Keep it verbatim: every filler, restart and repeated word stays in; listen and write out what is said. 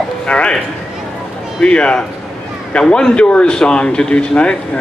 All right. We uh, got one Doors song to do tonight.